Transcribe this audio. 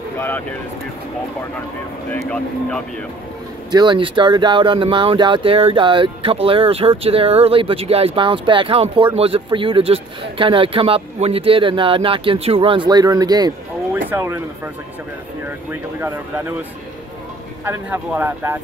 Got out here to this beautiful ballpark on a beautiful day and got the W. Dylan, you started out on the mound out there. A couple errors hurt you there early, but you guys bounced back. How important was it for you to just kind of come up when you did and knock in 2 runs later in the game? Oh, well, we settled in the first, like you said, we had a few errors. We got over that. And it was, I didn't have a lot of at-bats.